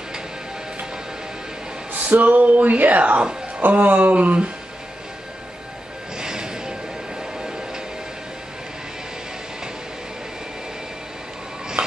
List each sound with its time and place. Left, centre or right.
1.9 s speech: right
3.6 s speech: right
6.1 s music: centre